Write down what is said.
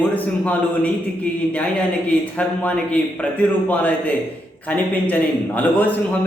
మూడు సింహాలు నీతికి, న్యాయానికి, ధర్మానికి ప్రతిరూపాలైతే కనిపించని నాలుగో సింహం.